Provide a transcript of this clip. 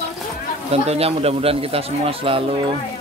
Tentunya mudah-mudahan kita semua selalu